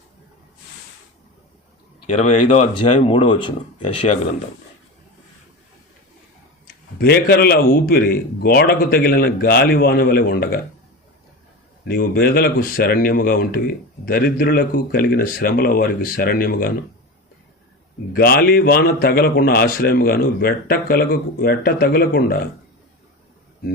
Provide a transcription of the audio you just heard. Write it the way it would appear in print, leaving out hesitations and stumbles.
25వ అధ్యాయం 3వ వచనం, యెషయా గ్రంథం. భీకరుల ఊపిరి గోడకు తగిలిన గాలివాన వలె ఉండగా నీవు బీదలకు శరణ్యముగా ఉంటివి. దరిద్రులకు కలిగిన శ్రమల వారికి శరణ్యముగాను, గాలి వాన తగలకుండా ఆశ్రయముగాను, వెట్ట తగలకుండా.